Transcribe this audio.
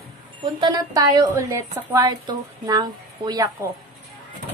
Punta na tayo ulit sa kwarto ng kuya ko.